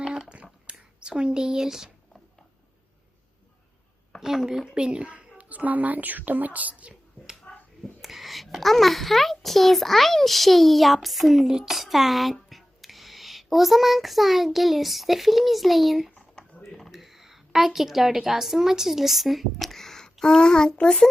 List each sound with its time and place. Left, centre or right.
0.7 s speech: right
4.2 s a woman's voice: centre; by 6.9 s right
7.5 s a sound: left
8.0 s a child's voice: centre
16.4 s a sound: centre
16.9 s a woman's voice: centre
19.7 s a child's voice: centre